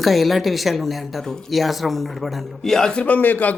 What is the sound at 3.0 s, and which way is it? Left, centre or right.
Speech, left.